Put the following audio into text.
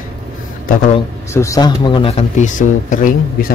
Atau kalau susah menggunakan tisu kering, bisa